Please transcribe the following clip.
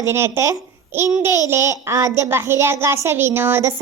18. ഇന്ത്യയിലെ ആദ്യ ബഹിരാകാശ വിനോദ.